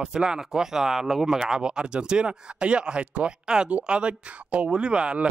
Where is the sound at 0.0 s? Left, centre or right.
Centre.